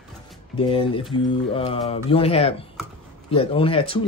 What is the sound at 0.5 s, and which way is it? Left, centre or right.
Speech, centre.